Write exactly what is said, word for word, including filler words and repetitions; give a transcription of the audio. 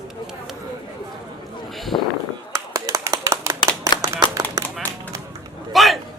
ไป